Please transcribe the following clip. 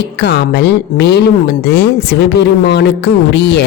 மேலும் சிவபெருமானுக்கு உரிய.